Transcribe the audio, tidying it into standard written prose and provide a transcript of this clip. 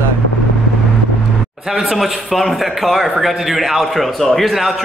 I was having so much fun with that car, I forgot to do an outro. So here's an outro.